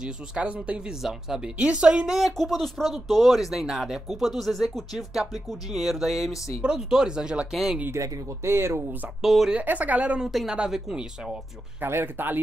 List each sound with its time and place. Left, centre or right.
0.0 s speech: centre
7.9 s speech: right
9.2 s speech: centre
9.6 s a woman's voice: right
11.8 s speech: right